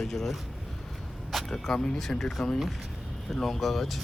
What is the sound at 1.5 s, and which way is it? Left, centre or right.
Speech, centre.